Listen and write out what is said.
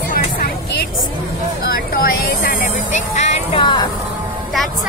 For some kids toys and everything, and that